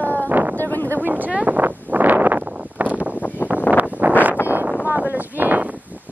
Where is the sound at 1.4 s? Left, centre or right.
Right.